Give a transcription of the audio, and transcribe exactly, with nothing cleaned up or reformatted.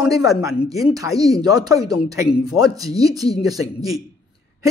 呢份文件體現咗推動停火止戰嘅誠意。